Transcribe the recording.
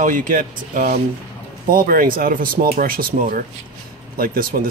How you get ball bearings out of a small brushless motor like this one.